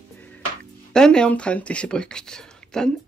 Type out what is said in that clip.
Den er omtrent ikke brukt. Den